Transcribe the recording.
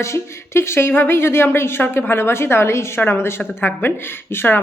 ঠিক সেইভাবেই যদি আমরা ঈশ্বরকে ভালোবাসি তাহলে ঈশ্বর আমাদের সাথে থাকবেন। ঈশ্বর।